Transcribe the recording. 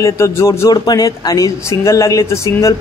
तर जोड जोड पण आहेत आणि सिंगल लागले तर सिंगल.